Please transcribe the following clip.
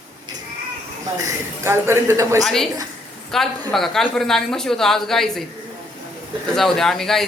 कालपर्यंत तर म्हशी आणि काल बघा, कालपर्यंत आम्ही म्हशी होतो, आज गाईच आहेत. तर जाऊ द्या, आम्ही गाई.